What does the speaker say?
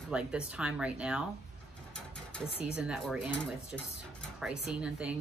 Like this time right now, the season that we're in with just pricing and things.